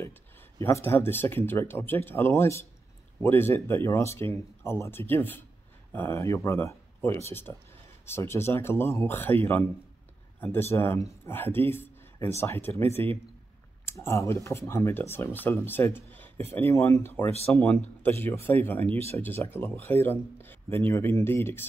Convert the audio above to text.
You have to have the second direct object, otherwise, what is it that you're asking Allah to give your brother or your sister? So Jazakallahu khayran. And there's a hadith in Sahih Tirmidhi where the Prophet Muhammad said, if anyone or if someone does you a favor and you say Jazakallahu khayran, then you have indeed